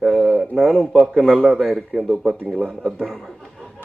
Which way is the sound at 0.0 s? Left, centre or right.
Centre.